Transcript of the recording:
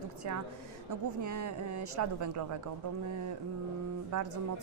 Redukcja no głównie śladu węglowego, bo my bardzo mocno